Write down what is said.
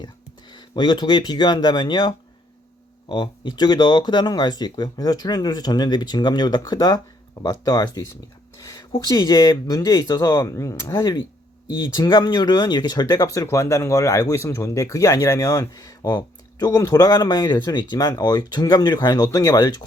뭐 이거 두 개 비교한다면요. 이쪽이 더 크다는 걸 알 수 있고요. 그래서 출연점수 전년 대비 증감률보다 크다, 맞다고 알 수 있습니다. 혹시 이제 문제에 있어서 사실 이 증감률은 이렇게 절대값을 구한다는 걸 알고 있으면 좋은데 그게 아니라면 조금 돌아가는 방향이 될 수는 있지만 증감률이 과연 어떤 게 맞을지.